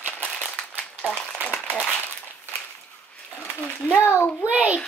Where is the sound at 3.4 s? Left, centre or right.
Left.